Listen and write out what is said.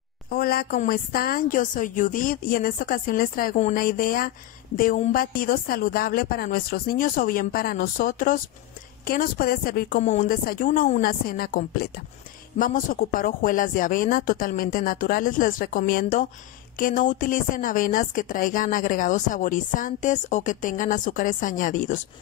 Hola, ¿cómo están? Yo soy Judith y en esta ocasión les traigo una idea de un batido saludable para nuestros niños o bien para nosotros, que nos puede servir como un desayuno o una cena completa. Vamos a ocupar hojuelas de avena totalmente naturales. Les recomiendo que no utilicen avenas que traigan agregados saborizantes o que tengan azúcares añadidos.